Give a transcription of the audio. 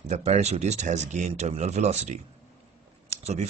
The parachutist has gained terminal velocity. So